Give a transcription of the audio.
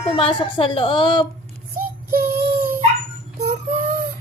Pumasok sa loob. Sige. Tara.